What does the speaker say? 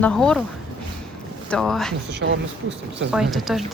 На гору, то Ну, спочатку ми спустимося. Ой, тут теж.